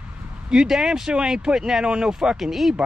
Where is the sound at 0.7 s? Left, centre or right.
Centre.